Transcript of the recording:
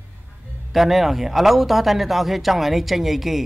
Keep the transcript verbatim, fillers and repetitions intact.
តែអ្នកនរគ្នាឥឡូវតោះតែអ្នកនរគ្នាចង់ឲ្យនេះចេញអីគេ?